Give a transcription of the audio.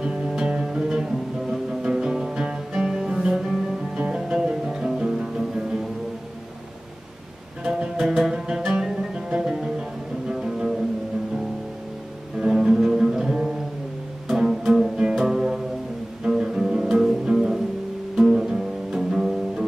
(no speech)